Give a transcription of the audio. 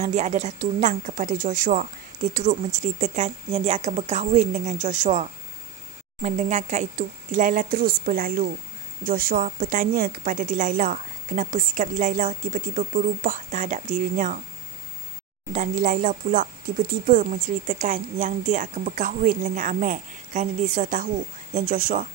Dia adalah tunang kepada Joshua. Dia turut menceritakan yang dia akan berkahwin dengan Joshua. Mendengarkan itu, Delilah terus berlalu. Joshua bertanya kepada Delilah kenapa sikap Delilah tiba-tiba berubah terhadap dirinya. Dan Delilah pula tiba-tiba menceritakan yang dia akan berkahwin dengan Amir kerana dia sudah tahu yang Joshua.